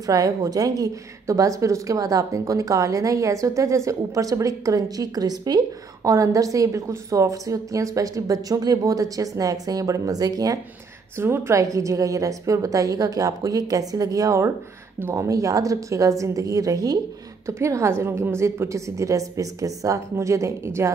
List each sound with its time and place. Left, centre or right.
0.0 s a woman's voice: right
6.0 s a woman's voice: right
11.1 s a woman's voice: right
15.0 s speech: right
15.2 s a woman's voice: right